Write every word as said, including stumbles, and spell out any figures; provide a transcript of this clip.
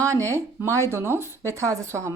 Nane, maydanoz ve taze soğan.